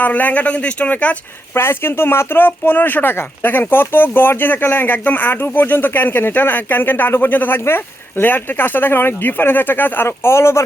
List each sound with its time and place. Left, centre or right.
0.0 s speech: centre
1.5 s speech: left